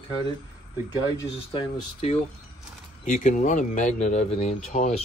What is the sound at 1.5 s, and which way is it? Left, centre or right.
Speech, left.